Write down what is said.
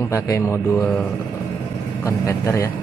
Pakai modul konverter ya.